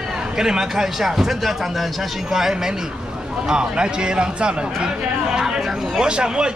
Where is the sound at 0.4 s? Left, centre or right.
Centre.